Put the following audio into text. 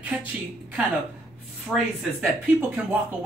Catchy kind of phrases that people can walk away.